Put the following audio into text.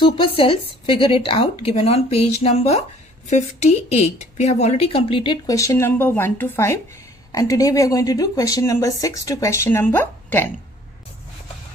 Supercells, figure it out, given on page number 58. We have already completed question number 1 to 5, and today we are going to do question number 6 to question number 10.